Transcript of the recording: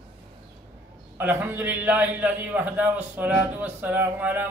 अल्हम्दुलिल्लाहिल्लज़ी वहदा वस्सलातु वस्सलामु अला।